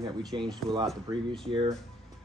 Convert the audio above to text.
That we changed to a lot the previous year.